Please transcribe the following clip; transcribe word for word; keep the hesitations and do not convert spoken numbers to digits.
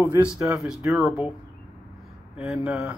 This stuff is durable, and uh,